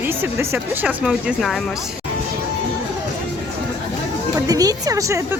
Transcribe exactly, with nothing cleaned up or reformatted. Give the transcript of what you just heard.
вісімдесят. Ну, зараз ми дізнаємось. Подивіться, вже тут.